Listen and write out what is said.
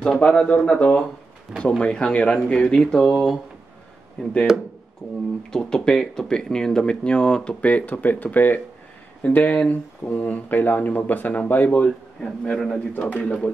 Sa aparador na to, so may hangiran kayo dito. And then, kung tutupi, tupi niyo yung damit nyo, tupi, tupi, tupi. And then, kung kailangan nyo magbasa ng Bible, yan, meron na dito available.